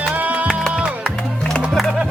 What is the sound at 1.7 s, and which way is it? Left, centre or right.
Music, centre.